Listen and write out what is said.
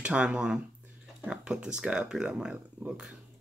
Time on them. I'll put this guy up here. That might look.